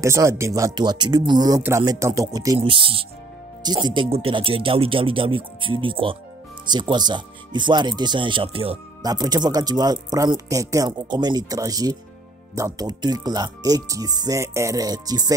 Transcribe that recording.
Personne est devant toi, tu lui montres à mettre dans ton côté aussi. Si c'était côté là, tu es djaouli, djaouli, djaouli, tu dis quoi? C'est quoi ça? Il faut arrêter ça, un champion. La prochaine fois quand tu vas prendre quelqu'un encore comme un étranger dans ton truc là et qui fait erreur, tu fais.